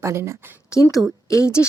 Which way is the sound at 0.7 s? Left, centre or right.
Left.